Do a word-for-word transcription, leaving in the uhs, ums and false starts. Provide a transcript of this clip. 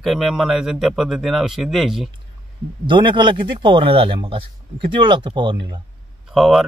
कमी आहे म्हणायचं आणि त्या पद्धतीने औषध द्यायची. दोन एकराला किती फवारण्या झाल्या मग? असं किती वेळ लागतो फवारणीला? फवारणी.